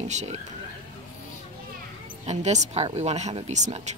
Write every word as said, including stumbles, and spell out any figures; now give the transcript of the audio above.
Shape. And this part we want to have it be symmetrical.